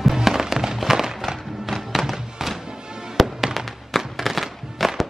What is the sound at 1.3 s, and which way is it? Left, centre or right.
Music, centre.